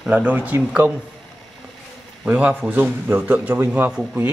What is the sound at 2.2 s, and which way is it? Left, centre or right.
Speech, right.